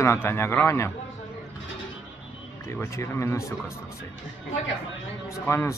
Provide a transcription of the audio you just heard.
Tą Negroni. Tai va čia yra minusiukas toksai. Skonis.